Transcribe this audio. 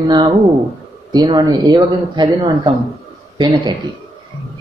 වූ තියෙනවනේ, ඒ වගේම හැදෙනවා නිකන් පෙන කැටි.